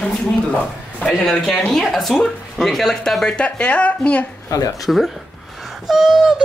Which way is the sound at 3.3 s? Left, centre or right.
Left.